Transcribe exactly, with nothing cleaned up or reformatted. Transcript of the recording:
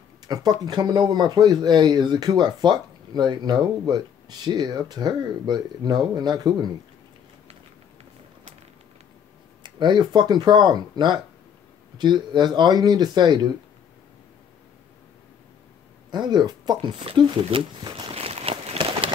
And fucking coming over my place. Hey, is it cool I fuck? Like, no, but shit, up to her. But no, and not cool with me. That's your fucking problem. Not, just, that's all you need to say, dude. I get fucking stupid, dude.